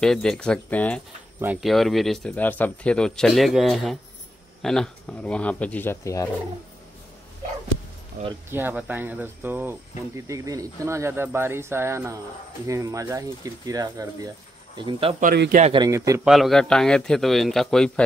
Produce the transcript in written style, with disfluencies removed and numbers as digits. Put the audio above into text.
पे देख सकते हैं। बाकी और भी रिश्तेदार सब थे तो चले गए हैं, है ना। और वहाँ पे जीजा तैयार है। और क्या बताएंगे दोस्तों, पुण्यतिथि के दिन इतना ज़्यादा बारिश आया ना, मज़ा ही किरकिरा कर दिया। लेकिन तब पर भी क्या करेंगे, तिरपाल वगैरह टांगे थे तो इनका कोई।